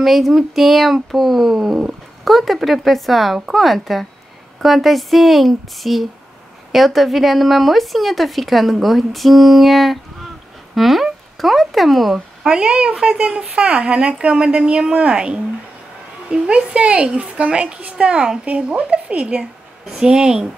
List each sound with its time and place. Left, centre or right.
0.0 s speech: centre
12.4 s a woman's voice: right
20.0 s speech: centre